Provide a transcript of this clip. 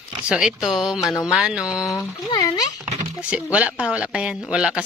So, ito, mano-mano. Wala pa yan. Wala kasi.